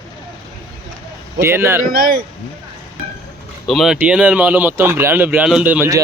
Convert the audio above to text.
TNR, మన TNR mall మొత్తం brand brand ఉంటుంది మంచిగా.